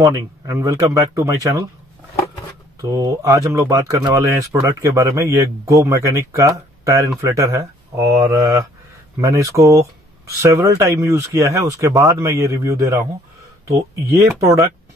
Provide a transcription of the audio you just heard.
Morning and welcome back to my channel. तो आज हम लोग बात करने वाले हैं इस प्रोडक्ट के बारे में। ये गो मैकेनिक का टायर इन्फ्लेटर है और मैंने इसको several time use किया है, उसके बाद मैं ये रिव्यू दे रहा हूं। तो ये प्रोडक्ट